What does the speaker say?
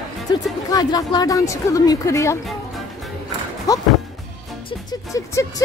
Tırtıklı kaydıraklardan çıkalım yukarıya. Hop. Çık çık çık çık çık.